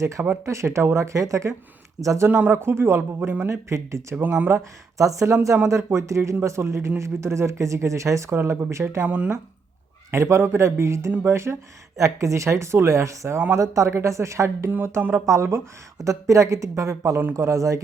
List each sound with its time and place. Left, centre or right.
0.0 s speech: right
2.3 s a man's voice: right
3.7 s a man's voice: right
9.0 s speech: right
10.1 s a man's voice: right
11.9 s a man's voice: right